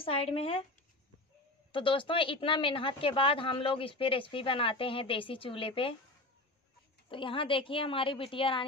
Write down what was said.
Side में है। तो दोस्तों इतना मेहनत के बाद हम लोग इस पे रेसिपी बनाते हैं देसी चूल्हे पे। तो यहाँ देखिए हमारी बिटिया रानी।